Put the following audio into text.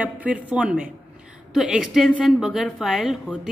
या फिर फ़ोन में, तो एक्सटेंशन बगैर फाइल होती।